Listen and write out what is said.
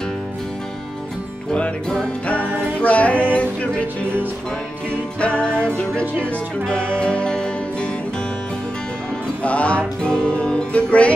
21 times rags to riches, 22 times the riches to rags. I pulled the great.